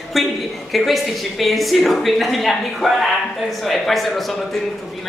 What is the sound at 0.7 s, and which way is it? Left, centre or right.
A woman's voice, centre.